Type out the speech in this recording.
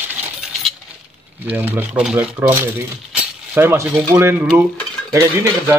Yang black chrome, black chrome. Jadi saya masih ngumpulin dulu ya kayak gini kerjaan.